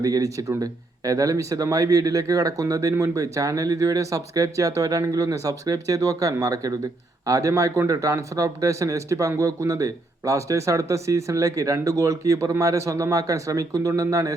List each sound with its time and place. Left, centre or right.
0.0 s speech: right